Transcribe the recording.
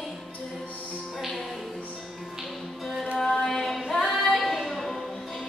Disgrace. But I met you.